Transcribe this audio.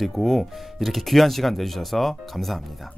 그리고 이렇게 귀한 시간 내주셔서 감사합니다.